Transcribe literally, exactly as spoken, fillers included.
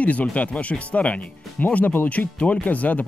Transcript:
Результат ваших стараний можно получить только за